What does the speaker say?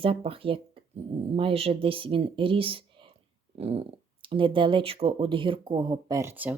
Запах, як майже десь він ріс недалечко від гіркого перця.